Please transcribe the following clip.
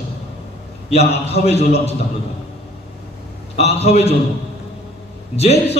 Ia a·kawe jolo an·ching dakgrika. A·kawe jolo. Jensalo